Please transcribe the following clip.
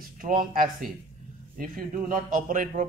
Strong acid. If you do not operate properly.